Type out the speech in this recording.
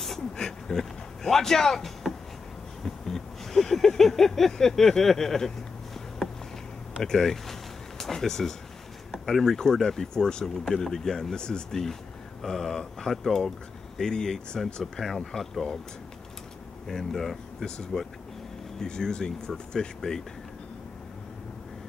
Watch out! Okay, this is, I didn't record that before, so we'll get it again. This is the hot dog, 88 cents a pound hot dogs. And this is what he's using for fish bait.